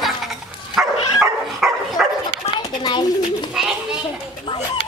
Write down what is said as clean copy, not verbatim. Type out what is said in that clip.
Cái này.